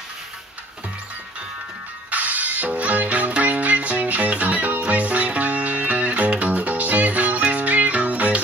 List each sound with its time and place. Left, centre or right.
2.0 s music: right